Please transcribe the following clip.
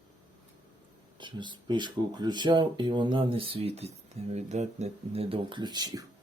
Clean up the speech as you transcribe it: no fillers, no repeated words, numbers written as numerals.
Що вспышку включав, і вона не світить. Видать, не довключив.